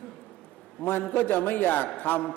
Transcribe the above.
มันก็จะไม่อยากทำ